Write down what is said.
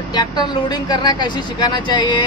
Tractor loading करना कैसे सिखाना चाहिए।